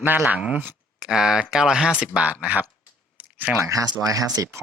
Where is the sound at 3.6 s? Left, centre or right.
Right.